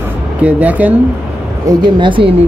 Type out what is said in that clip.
কে দেখেন এই যে মেশিন।